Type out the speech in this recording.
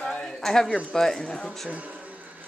I have your butt in the picture.